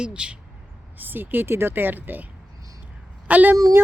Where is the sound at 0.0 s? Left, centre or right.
Centre.